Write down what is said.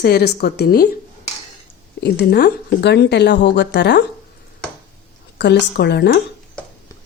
ಸೇರಿಸ್ಕೋತೀನಿ. ಇದನ್ನು ಗಂಟೆಲ್ಲ ಹೋಗೋ ಥರ ಕಲಿಸ್ಕೊಳ್ಳೋಣ.